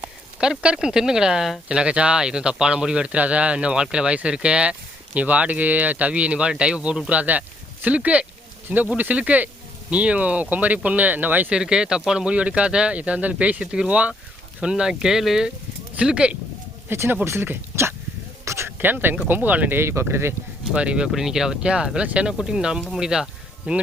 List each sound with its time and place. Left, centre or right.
0.4 s speech: centre
1.6 s speech: right
7.1 s speech: right
11.5 s speech: centre
16.0 s speech: right
16.9 s speech: right
18.4 s a sound: right
18.8 s speech: right
19.7 s speech: right
20.7 s speech: right
21.1 s speech: centre
22.0 s speech: right
22.3 s speech: centre